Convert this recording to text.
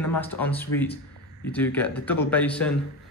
In the master ensuite, you do get the double basin.